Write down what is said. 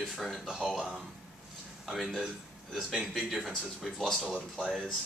Different, the whole, I mean, there's been big differences. We've lost a lot of players.